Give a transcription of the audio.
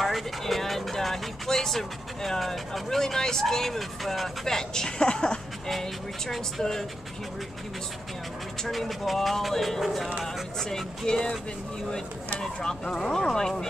And he plays a really nice game of fetch. And he returns he was returning the ball, and I would say give, and he would kind of drop it near my feet.